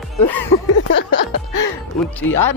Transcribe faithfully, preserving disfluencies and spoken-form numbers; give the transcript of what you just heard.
ऊंची यार।